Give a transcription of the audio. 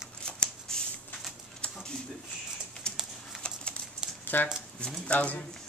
Fucking bitch. Attack. 1,000.